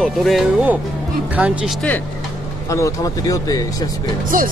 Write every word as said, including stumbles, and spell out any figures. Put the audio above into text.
ドレーンを感知して、あの溜まってるよって知らせてくれる。そうです。